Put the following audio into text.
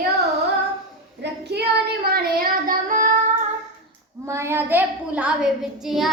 رکھیو نمانیاں دا مان، مایا دے بھلاوے وچ۔